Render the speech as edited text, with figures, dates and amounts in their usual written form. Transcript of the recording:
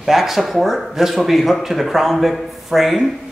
Back support, this will be hooked to the CrownVic frame.